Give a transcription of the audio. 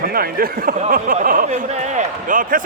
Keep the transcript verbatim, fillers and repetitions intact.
장난 아닌데? 왜 그래? 야, 패스.